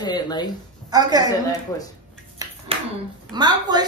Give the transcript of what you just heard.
Ahead, Lay. Okay. That last question. My question.